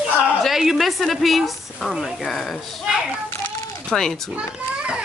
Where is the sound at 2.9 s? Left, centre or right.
Centre.